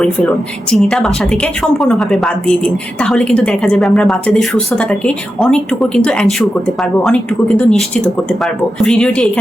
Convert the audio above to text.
ফেলুন, চিনিটা বাসা থেকে সম্পূর্ণভাবে বাদ দিয়ে দিন। তাহলে কিন্তু দেখা যাবে আমরা বাচ্চাদের সুস্থতাটাকে অনেকটুকু কিন্তু এনশিওর করতে পারবো, অনেকটুকু কিন্তু নিশ্চিত করতে পারবো। ভিডিওটি এখানে।